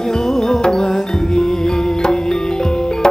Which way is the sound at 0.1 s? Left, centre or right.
Centre.